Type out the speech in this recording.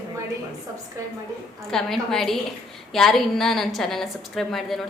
ಮಾಡಿ, ಸಬ್ಸ್ಕ್ರೈಬ್ ಮಾಡಿ. ಕಮೆಂಟ್ ಮಾಡಿ. ಯಾರು ಇನ್ನೂ ನನ್ನ ಚಾನಲ್ನ ಸಬ್ಸ್ಕ್ರೈಬ್ ಮಾಡದೆ ನೋಡಿ.